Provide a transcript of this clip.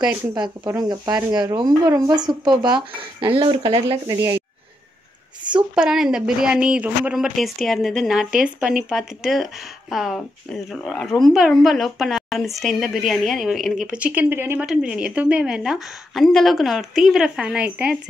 ஆயிருக்குன்னு பார்க்க போகிறோம். இங்கே பாருங்கள், ரொம்ப ரொம்ப சூப்பர்பாக நல்ல ஒரு கலரில் ரெடி ஆகி சூப்பரான இந்த பிரியாணி ரொம்ப ரொம்ப டேஸ்டியாக இருந்தது. நான் டேஸ்ட் பண்ணி பார்த்துட்டு ரொம்ப ரொம்ப லவ் பண்ண ஆரம்பிச்சிட்டேன் இந்த பிரியாணியை. எனக்கு இப்போ சிக்கன் பிரியாணி, மட்டன் பிரியாணி எதுவுமே வேண்டாம், அந்தளவுக்கு நான் ஒரு தீவிர ஃபேன் ஆகிட்டேன்.